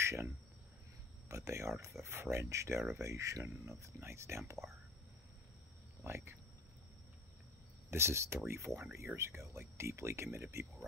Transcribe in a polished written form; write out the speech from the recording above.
But they are the French derivation of the Knights Templar. Like, this is 300-400 years ago, like deeply committed people.